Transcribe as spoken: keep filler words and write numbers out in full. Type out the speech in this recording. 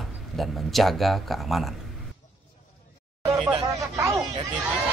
Dan menjaga keamanan. Medan.